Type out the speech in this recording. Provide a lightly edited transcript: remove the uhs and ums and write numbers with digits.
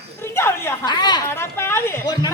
ரிங்காவலியா? அட பாவி. ஒரு.